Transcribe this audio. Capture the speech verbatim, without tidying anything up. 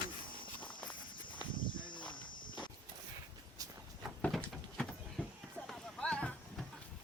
चला बाबा.